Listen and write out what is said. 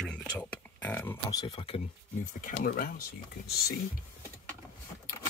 In the top. I'll see if I can move the camera around so you can see.